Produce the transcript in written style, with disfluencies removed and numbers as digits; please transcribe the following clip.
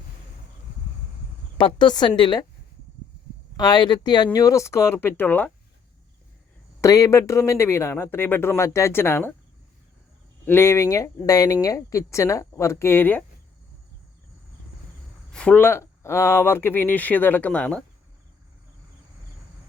10 സെൻറ്റിൽ 1500 square ഫീറ്റുള്ള 3 ബെഡ്റൂമിന്റെ വീടാണ്. 3 bedroom അറ്റാച്ച്ഡാണ്. Living, dining, kitchen, work area full work finish ചെയ്ത് കിടക്കുന്നതാണ്.